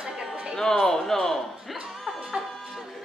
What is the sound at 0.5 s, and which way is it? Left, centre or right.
Speech, centre.